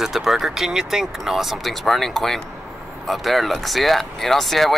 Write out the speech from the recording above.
Is it the Burger King, you think? No, something's burning, Queen. Up there, look, see it? You don't see it?